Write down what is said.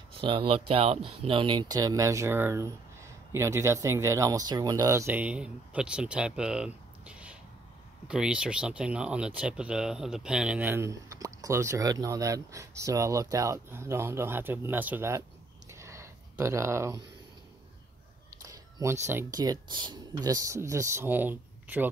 So I looked out, no need to measure and, you know, do that thing that almost everyone does. They put some type of grease or something on the tip of the pin and then close their hood and all that. So I looked out. Don't have to mess with that. But once I get this whole drill